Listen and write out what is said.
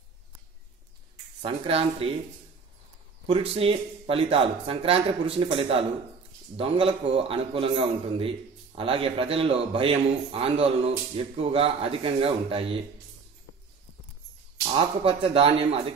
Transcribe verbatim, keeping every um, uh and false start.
సంక్రాంతి పురుషుని ఫలితాలు సంక్రాంతి పురుషుని ఫలితాలు దొంగలకు అనుకూలంగా ఉంటుంది. అలాగే ప్రజలలో భయము, ఆందోళన ఎక్కువగా అధికంగా ఉంటాయి. ఆకుపచ్చ ధాన్యం అధిక.